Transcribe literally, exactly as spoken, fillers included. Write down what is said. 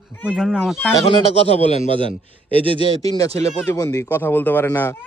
ওই জন্য আমার। এখন একটা কথা বলেন বাজান, এই যে যে তিনটা ছেলে প্রতিবন্ধী, কথা বলতে পারে না।